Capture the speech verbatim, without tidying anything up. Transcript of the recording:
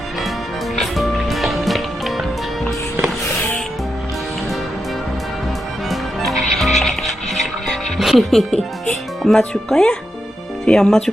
엄마 줄 거야? 두이 엄마 줄.